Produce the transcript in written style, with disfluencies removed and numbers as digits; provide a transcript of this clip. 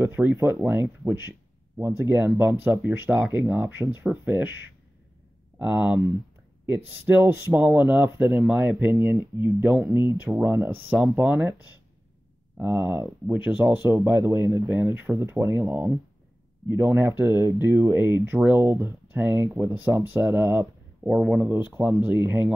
A 3-foot length, which once again bumps up your stocking options for fish. It's still small enough that, in my opinion, you don't need to run a sump on it, which is also, by the way, an advantage for the 20 long. You don't have to do a drilled tank with a sump setup or one of those clumsy hang